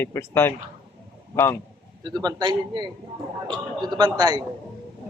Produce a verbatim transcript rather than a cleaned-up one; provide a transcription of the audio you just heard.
First time. Bang. Tudo bantay niya eh. Tudo bantay.